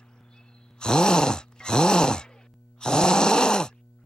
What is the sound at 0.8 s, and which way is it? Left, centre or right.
Groan, centre.